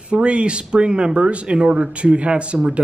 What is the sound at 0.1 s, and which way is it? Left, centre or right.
Speech, right.